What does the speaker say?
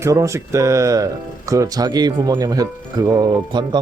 결혼식 때 그 자기 부모님 그거 관광.